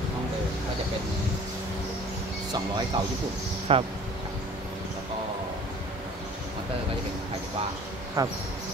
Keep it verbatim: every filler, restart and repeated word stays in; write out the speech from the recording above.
ห้องเดิมก็จะเป็น สองร้อย เก่าญี่ปุ่น ครับ แล้วก็ มอเตอร์ก็จะเป็นคายิว่า ครับ